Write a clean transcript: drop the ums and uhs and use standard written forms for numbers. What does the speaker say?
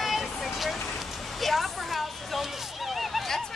The Opera House is almost filled. That's